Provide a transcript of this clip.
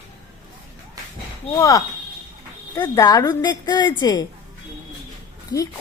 বাহ, তো দারুণ দেখতে হয়েছে। কি।